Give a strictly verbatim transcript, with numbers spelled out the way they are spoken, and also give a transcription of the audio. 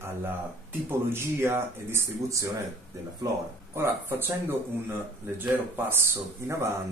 alla tipologia e distribuzione della flora. Ora, facendo un leggero passo in avanti,